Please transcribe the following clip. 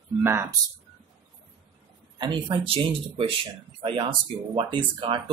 Maps. And if I change the question, if I ask you what is